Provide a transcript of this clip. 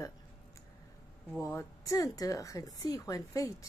我真的很喜欢飞机。